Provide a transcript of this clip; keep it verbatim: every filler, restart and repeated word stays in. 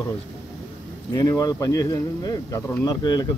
రోజుకి. నేను ఇవాళ పనిచేసేది ఏంటంటే గత రెండున్నర ఏళ్ళ క్రితం.